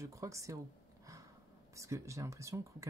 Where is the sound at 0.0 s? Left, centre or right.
Centre.